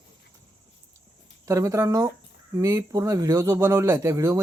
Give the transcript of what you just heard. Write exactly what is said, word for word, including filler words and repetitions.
तर मित्रांनो, मी पूर्ण व्हिडिओ जो बनवला आहे त्या व्हिडिओमध्ये.